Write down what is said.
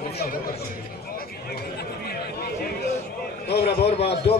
Dobra borba, dobra.